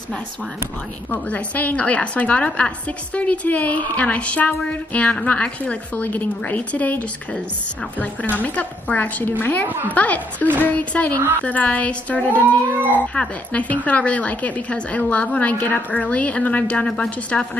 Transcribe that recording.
Mess while I'm vlogging. What was I saying? Oh yeah, so I got up at 6:30 today and I showered, and I'm not actually like fully getting ready today just because I don't feel like putting on makeup or actually doing my hair, but it was very exciting that I started a new habit, and I think that I'll really like it because I love when I get up early and then I've done a bunch of stuff and